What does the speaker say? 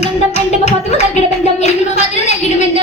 ഗന്ധം എന്റെ ഫാത്തിമ നൽകിട ബന്ധം. എനിക്ക് ഫാത്തിമ നൽകിടുമെന്ത്.